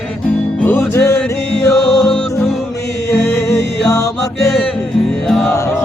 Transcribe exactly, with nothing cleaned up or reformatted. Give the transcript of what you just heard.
বুঝে নিও তুমি এই আমাকে।